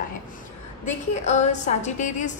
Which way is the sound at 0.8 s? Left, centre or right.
Centre.